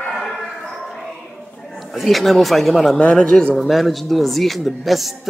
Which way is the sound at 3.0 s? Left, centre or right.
Left.